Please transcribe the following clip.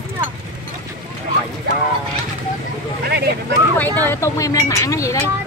Quay tôi tung em lên mạng hay gì đây?